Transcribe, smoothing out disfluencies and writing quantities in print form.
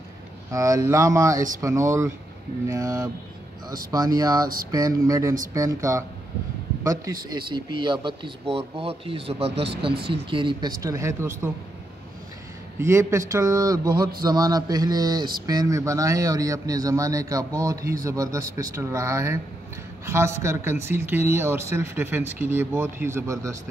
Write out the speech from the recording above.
Lama Español, अस्पानिया, Spain, made in Spain का 32 ACP या 32 bore बहुत ही ज़बरदस्त conceal carry pistol है दोस्तों। ये पिस्टल बहुत ज़माना पहले स्पेन में बना है और ये अपने ज़माने का बहुत ही ज़बरदस्त पिस्टल रहा है, ख़ासकर कंसील कैरी और सेल्फ़ डिफेंस के लिए बहुत ही ज़बरदस्त।